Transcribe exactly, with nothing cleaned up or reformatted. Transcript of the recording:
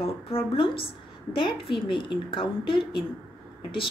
About problems that we may encounter in.